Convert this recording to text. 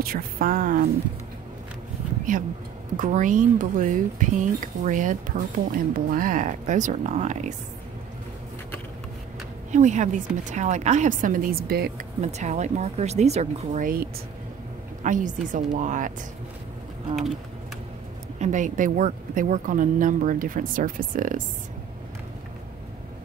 Ultra fine. We have green, blue, pink, red, purple, and black. Those are nice. And we have these metallic. I have some of these big metallic markers. These are great. I use these a lot. And they work on a number of different surfaces.